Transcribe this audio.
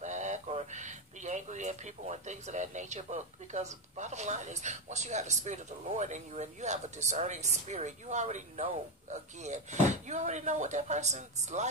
Back or be angry at people and things of that nature. But because bottom line is, once you have the Spirit of the Lord in you and you have a discerning spirit, you already know, again, you already know what that person's like.